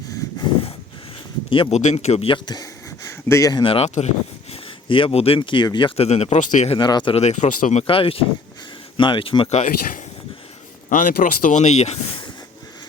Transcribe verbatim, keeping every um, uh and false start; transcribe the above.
Є будинки, об'єкти, де є генератори. Є будинки і об'єкти, де не просто є генератори, де їх просто вмикають, навіть вмикають, а не просто вони є.